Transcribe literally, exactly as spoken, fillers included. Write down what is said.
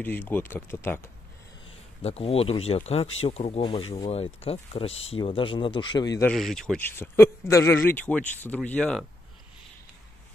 Год, как-то так. Так вот, друзья, как все кругом оживает, как красиво, даже на душе, и даже жить хочется. Даже жить хочется, друзья.